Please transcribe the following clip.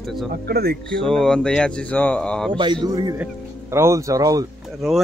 सो अन्त यहाँ चाहिँ छ राहुल छ, राहुल।